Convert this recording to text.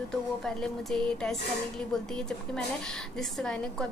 तो वो पहले मुझे ये टेस्ट करने के लिए बोलती है, जबकि मैंने जिस गायनिक को।